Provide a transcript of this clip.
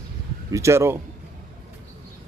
વિચારો.